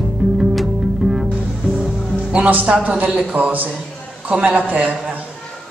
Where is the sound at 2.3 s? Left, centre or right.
Right.